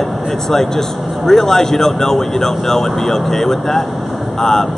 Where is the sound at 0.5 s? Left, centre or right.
Centre.